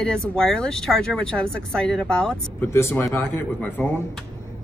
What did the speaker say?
It is a wireless charger, which I was excited about. Put this in my pocket with my phone.